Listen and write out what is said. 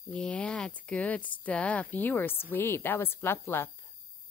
Yeah, it's good stuff. You were sweet. That was Fluff Fluff.